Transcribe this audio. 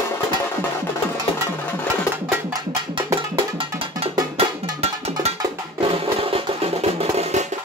(no speech)